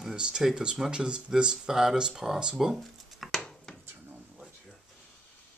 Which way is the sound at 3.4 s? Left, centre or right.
Centre.